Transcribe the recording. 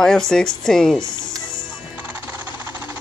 M16.